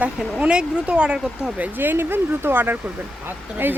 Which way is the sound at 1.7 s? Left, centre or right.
Right.